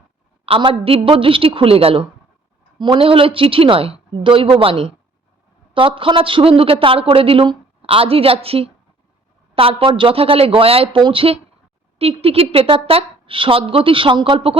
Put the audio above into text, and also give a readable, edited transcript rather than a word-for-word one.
আমার দিব্যদৃষ্টি খুলে গেল। মনে হলো চিঠি নয়, দৈববাণী। তৎক্ষণাৎ শুভেন্দুকে তার করে দিলুম, আজই যাচ্ছি। তারপর যথাকালে গয়ায় পৌঁছে টিকটিকির প্রেতাত্মার সদ্গতি সংকল্প।